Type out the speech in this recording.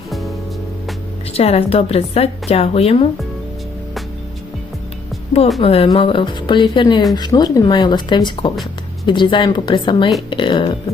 Ще раз добре затягуємо, бо поліефірний шнур, він має властивість ковзати. Відрізаємо попри самий.